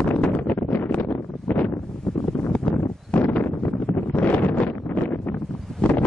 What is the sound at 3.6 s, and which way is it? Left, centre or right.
Wind noise, left.